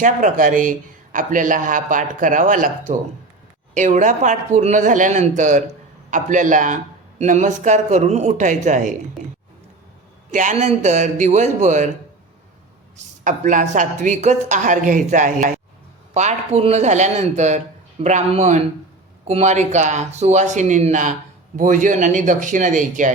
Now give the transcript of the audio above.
अशा प्रकारे आपल्याला हा पाठ करावा लागतो. एवढा पाठ पूर्ण झाल्यानंतर आपल्याला नमस्कार करून उठायचं आहे. त्यानंतर दिवसभर आपला सात्विकच आहार घ्यायचा आहे. पाठ पूर्ण झाल्यानंतर ब्राह्मण, कुमारिका, सुवासिनींना भोजन आणि दक्षिणा द्यायची आहे.